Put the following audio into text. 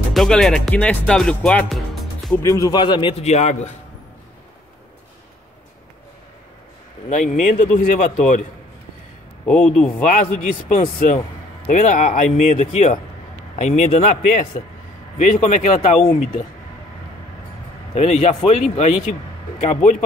Então, galera, aqui na SW4 descobrimos o vazamento de água na emenda do reservatório ou do vaso de expansão. Tá vendo a emenda aqui, ó? A emenda na peça. Veja como é que ela tá úmida. Tá vendo? Já foi limpo. A gente acabou de